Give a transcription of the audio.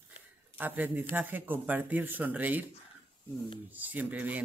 Aprendizaje, compartir, sonreír, siempre bien.